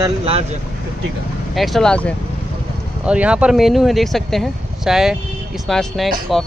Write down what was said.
Large है 50 का। Extra large है। और यहाँ पर मेनू है, देख सकते हैं, चाय, smart snack, coffee.